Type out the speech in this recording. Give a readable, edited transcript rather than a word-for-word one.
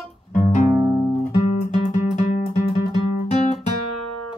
(no speech)